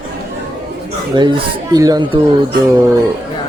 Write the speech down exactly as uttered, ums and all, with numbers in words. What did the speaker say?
Guys, ಇಲ್ಲಂತೂ ಇದು.